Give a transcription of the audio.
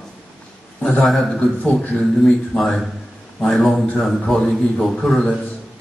And I had the good fortune to meet my long-term colleague Igor Kurilets.